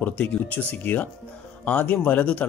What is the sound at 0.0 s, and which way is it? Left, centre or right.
Speech, left.